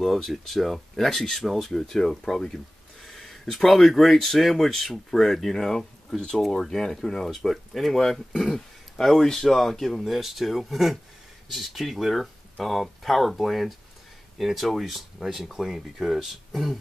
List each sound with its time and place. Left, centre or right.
0.0 s speech: centre